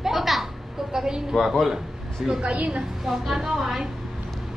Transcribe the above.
Coca. Cocaína. Coca-Cola. Sí. Cocaína. Coca no hay.